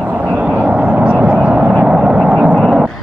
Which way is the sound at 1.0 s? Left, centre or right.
Right.